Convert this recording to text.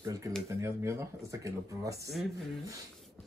El que le tenías miedo hasta que lo probaste.